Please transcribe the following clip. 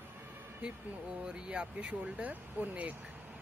Hip और ये आपके शोल्डर और नेक।